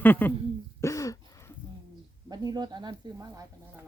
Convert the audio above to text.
บัดนี้รถอันนั้นซื้อมาหลายปานใดล่ะ